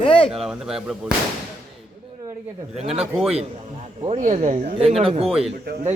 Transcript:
இதில் வந்து பயப்பட போய். இது எங்கண்ண கோயில்? இது எங்கண்ண கோயில்?